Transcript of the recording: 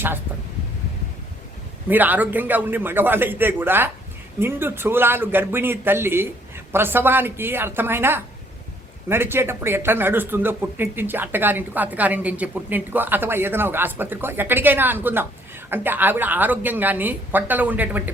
శాస్త్రం. మీరు ఆరోగ్యంగా ఉండి మగవాళ్ళైతే కూడా నిండు చూలాలు గర్భిణీ తల్లి ప్రసవానికి అర్థమైన నడిచేటప్పుడు ఎట్లా నడుస్తుందో, పుట్టింటి నుంచి అత్తగారింటికో, అత్తగారింటి నుంచి పుట్టింటికో, అథవా ఏదైనా ఒక ఆసుపత్రికో ఎక్కడికైనా అనుకుందాం. అంటే ఆవిడ ఆరోగ్యం కానీ పొట్టలో ఉండేటువంటి